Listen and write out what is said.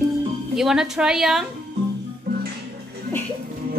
You wanna try, Yang?